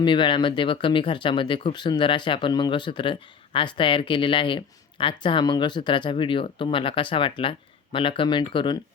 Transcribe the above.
कमी वेळामध्ये व कमी खर्चामध्ये खूप सुंदर असे आपण मंगळसूत्र आज तयार केलेलं आहे. आजचा हा मंगळसूत्राचा व्हिडिओ तुम्हाला कसा वाटला मला कमेंट करून.